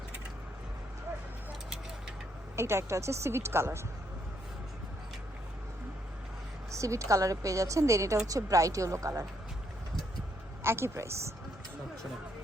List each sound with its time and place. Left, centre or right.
2.6 s a woman's voice: right
6.7 s a woman's voice: right
10.6 s a woman's voice: right